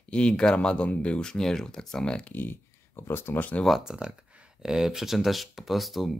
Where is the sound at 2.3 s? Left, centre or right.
Left.